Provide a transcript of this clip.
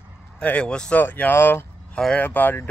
Hey, what's up, y'all? How everybody